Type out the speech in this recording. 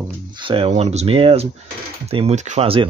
Isso é um ônibus mesmo, não tem muito o que fazer.